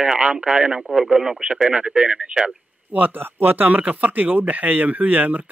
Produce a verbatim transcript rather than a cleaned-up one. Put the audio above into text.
Caamka ah inaan ku howlgalno, ku shaqeynaan rajaynayna, insha Allah. Waa taa. Marka farqiga u dhexeeya muxuu yahay marka?